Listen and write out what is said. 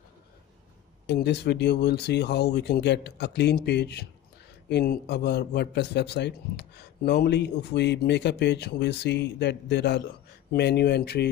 In this video we'll see how we can get a clean page in our WordPress website. Normally if we make a page, we see that there are menu entry.